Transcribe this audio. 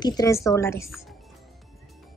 23 dólares.